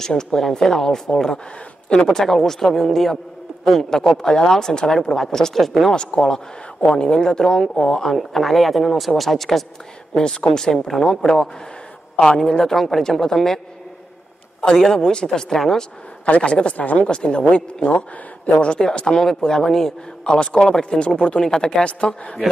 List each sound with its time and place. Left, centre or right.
0.0 s speech: centre
5.9 s speech: centre
10.1 s speech: centre
14.6 s speech: centre
16.3 s speech: left
17.0 s speech: centre
20.2 s speech: centre
20.6 s speech: centre
21.0 s speech: left
21.8 s speech: left